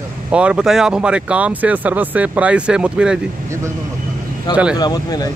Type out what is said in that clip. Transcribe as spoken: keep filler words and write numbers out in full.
और बताएं, आप हमारे काम से, सर्विस से, प्राइस से मुतमिन है जी? जी, बिल्कुल। चलें। मुतमिन है।